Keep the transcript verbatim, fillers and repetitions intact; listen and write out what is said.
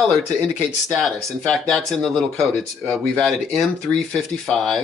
To indicate status. In fact, that's in the little code. It's uh, we've added M three fifty-five.